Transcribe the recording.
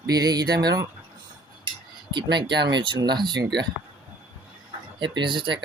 Bir yere gidemiyorum. Gitmek gelmiyor içimden çünkü. Hepinizi tekrar.